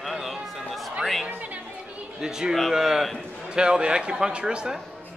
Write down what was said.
I don't know, it was in the spring. Did you tell the acupuncturist that?